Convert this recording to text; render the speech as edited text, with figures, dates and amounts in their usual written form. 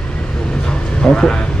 Không.